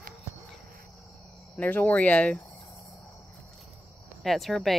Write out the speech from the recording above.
And there's Oreo. That's her baby.